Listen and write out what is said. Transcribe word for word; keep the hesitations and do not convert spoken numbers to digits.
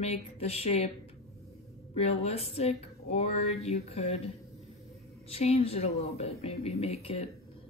Make the shape realistic, or you could change it a little bit, maybe make it.